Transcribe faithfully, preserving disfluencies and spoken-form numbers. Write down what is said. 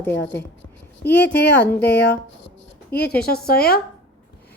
돼야 돼. 이해돼요, 안 돼요? 이해되셨어요?